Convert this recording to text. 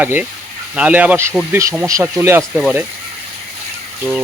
আগে, নাহলে আবার সর্দির সমস্যা চলে আসতে পারে। তো।